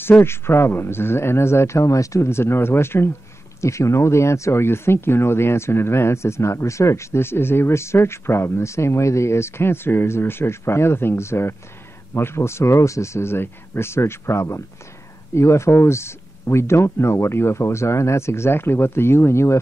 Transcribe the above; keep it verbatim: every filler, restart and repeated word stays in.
Research problems, and as I tell my students at Northwestern, if you know the answer or you think you know the answer in advance, it's not research. This is a research problem, the same way the, as cancer is a research problem. The other things are, multiple sclerosis is a research problem. U F Os, we don't know what U F Os are, and that's exactly what the U in U F